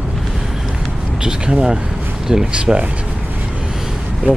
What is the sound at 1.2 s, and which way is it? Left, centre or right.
Speech, centre.